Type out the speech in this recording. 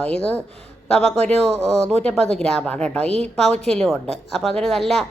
ഇത് നമുക്കൊരു 150 ഗ്രാമാണ് കേട്ടോ. ഈ പൗച്ചിലും ഉണ്ട്. അപ്പോൾ അതൊരു നല്ല